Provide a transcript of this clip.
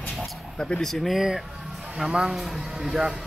Tapi di sini memang tidak.